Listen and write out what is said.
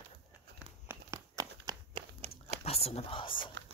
Passando a roça.